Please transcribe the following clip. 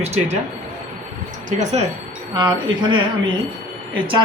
মিষ্টি এটা, ঠিক আছে। আর এখানে আমি এই 4।